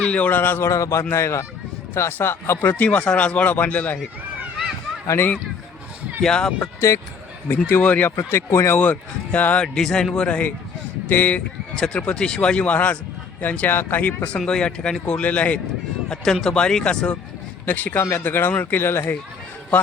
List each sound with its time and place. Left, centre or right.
0.0 s speech: centre
0.6 s a man's voice: left
5.1 s speech: left
6.2 s speech: centre
7.4 s speech: left
8.1 s speech: left
8.7 s speech: left
9.7 s speech: centre
11.7 s speech: centre
16.0 s speech: centre; by 19.1 s left